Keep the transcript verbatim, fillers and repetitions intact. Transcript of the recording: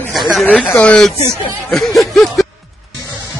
Er gewinnt da jetzt.